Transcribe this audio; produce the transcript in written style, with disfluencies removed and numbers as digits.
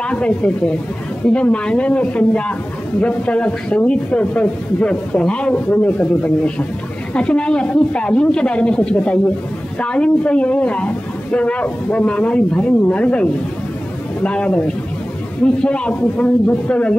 क्या कहते थे कि जो मायने में समझा, जब तक संगीत के ऊपर जो प्रभाव उन्हें कभी बन नहीं सकता। अच्छा माई, अपनी तालीम के बारे में कुछ बताइए। तालीम तो यही है कि वो हमारी बहन मर गई 12 बरस की, पीछे आपको दुख तो लगे।